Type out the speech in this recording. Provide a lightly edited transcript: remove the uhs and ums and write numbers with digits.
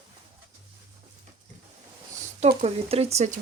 Стокові 30.